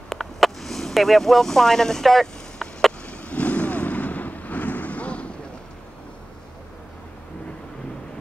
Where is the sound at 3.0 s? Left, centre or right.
Left.